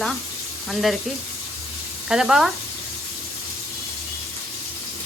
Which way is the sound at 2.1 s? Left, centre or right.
Centre.